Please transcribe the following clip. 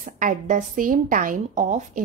At the same time of.